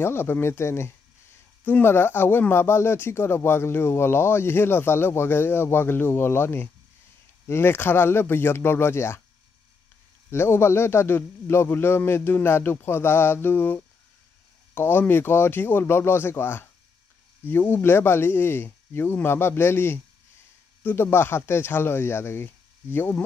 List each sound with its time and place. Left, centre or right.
0.0 s speech: left
10.3 s speech: left